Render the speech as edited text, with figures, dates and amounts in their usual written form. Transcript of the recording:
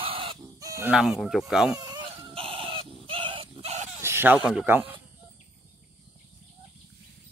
5 con chuột cống, 6 con chuột cống.